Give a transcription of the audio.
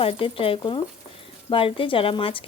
বাড়িতে ট্রাই করুন। বাড়িতে যারা মাছ।